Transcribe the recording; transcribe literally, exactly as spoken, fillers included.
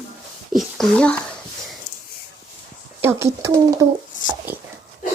있고요. 여기 통도.